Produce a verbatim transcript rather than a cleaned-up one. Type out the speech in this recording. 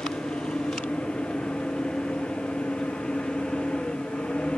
(no speech)